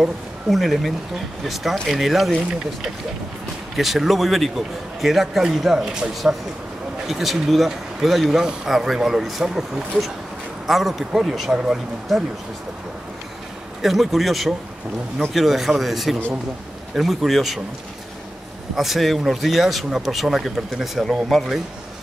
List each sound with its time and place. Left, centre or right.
0.0 s a man's voice: centre
3.7 s a man's voice: centre
13.8 s a man's voice: centre
18.8 s a man's voice: centre